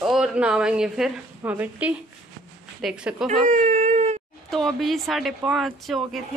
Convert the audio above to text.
और नहावेंगे फिर। हाँ बेटी, देख सको हो। तो अभी 5:30 हो गए थे।